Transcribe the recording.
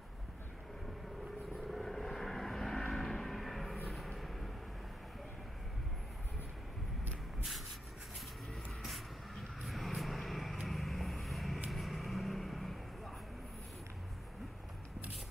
(no speech)